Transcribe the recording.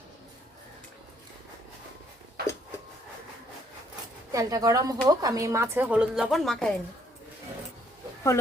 তেলটা গরম হোক, আমি মাছে হলুদ লবণ মাখাই নিই। হলুদ।